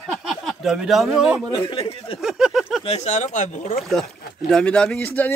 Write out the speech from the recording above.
Dami-dami oh. Nasa harap ay burot. Dami-daming isda.